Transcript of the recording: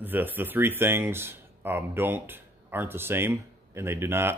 The three things aren't the same, and they do not